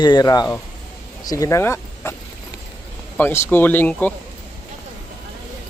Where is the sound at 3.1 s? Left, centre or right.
Centre.